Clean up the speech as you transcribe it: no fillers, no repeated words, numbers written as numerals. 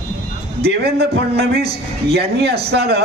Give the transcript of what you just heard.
देवेंद्र फडणवीस यांनी असताना.